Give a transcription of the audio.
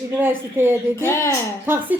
Üniversiteye dedi. He. Taksi.